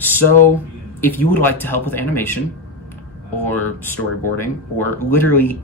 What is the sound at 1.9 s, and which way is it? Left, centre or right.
Speech, left.